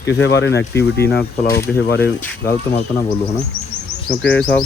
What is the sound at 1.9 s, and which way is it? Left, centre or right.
Speech, left.